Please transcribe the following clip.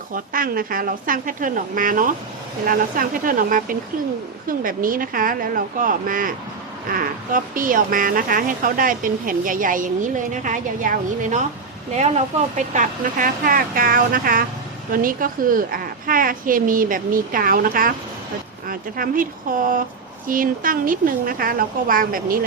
คอตั้งนะคะ เราสร้าง pattern ออกมาเนาะเวลาเราสร้าง pattern ออกมาเป็นครึ่งครึ่งแบบนี้นะคะ แล้วเราก็มา ก๊อปปี้ออกมานะคะ ให้เขาได้เป็นแผ่นใหญ่ ๆ อย่างนี้เลยนะคะ ยาวๆอย่างนี้เลยเนาะแล้วเราก็ไปตัดนะคะ ผ้ากาวนะคะ ตัวนี้ก็คือผ้าเคมีแบบมีกาวนะคะ จะทำให้คอยีนตั้งนิดนึงนะคะ เราก็วางแบบนี้เลย